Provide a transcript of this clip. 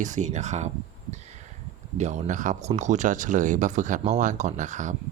ที่ 4 นะครับ เดี๋ยวนะครับ คุณครูจะเฉลยแบบฝึกหัดเมื่อวานก่อนนะครับ